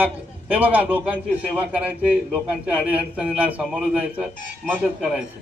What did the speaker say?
हे बघा, लोकांची सेवा करायची, लोकांच्या अडीअडचणीला सामोरं जायचं, मदत करायचं.